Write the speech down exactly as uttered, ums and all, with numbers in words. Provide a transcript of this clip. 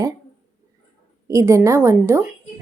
ಇದನ್ನು ಒಂದು.